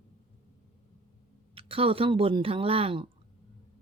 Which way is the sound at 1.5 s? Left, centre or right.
Right.